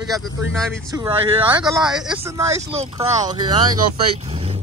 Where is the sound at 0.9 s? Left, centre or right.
Centre.